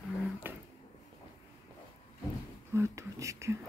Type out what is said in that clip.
Вот. Платочки.